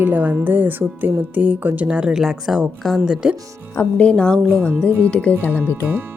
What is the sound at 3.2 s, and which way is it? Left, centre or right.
Speech, centre.